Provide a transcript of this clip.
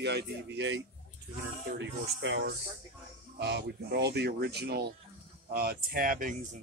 V8, 230 horsepower. We've got all the original tabbings and